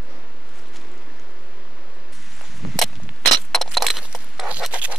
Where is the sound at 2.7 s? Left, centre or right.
Centre.